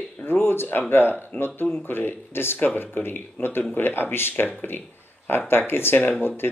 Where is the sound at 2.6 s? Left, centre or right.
Left.